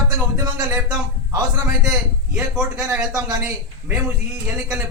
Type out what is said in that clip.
ఉద్యమంగా లేపుతాం. అవసరమైతే ఏ కోర్టుకైనా వెళ్తాం. కానీ మేము ఈ ఎన్నికల్ని.